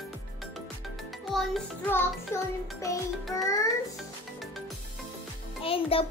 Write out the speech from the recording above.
Construction papers, and the